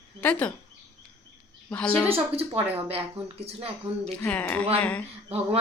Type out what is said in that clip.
তাই তো? ভালো। সেটা সবকিছু পরে হবে, এখন কিছু না, এখন দেখি ভগবান।